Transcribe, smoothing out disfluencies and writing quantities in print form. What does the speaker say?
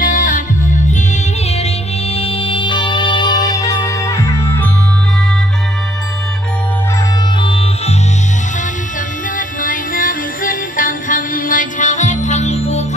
คีรี ต้นกำเนิดไม้น้ำขึ้นตามธรรมชาติทั้งภูเข